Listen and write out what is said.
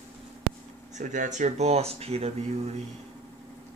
So that's your boss, PWD.